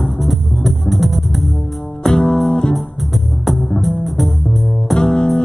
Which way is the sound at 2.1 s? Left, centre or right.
Left.